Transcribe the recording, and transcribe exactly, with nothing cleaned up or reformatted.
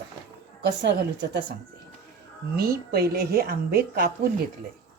कसा घालूचा तर सांगते. मी पहिले हे आंबे कापून घेतले.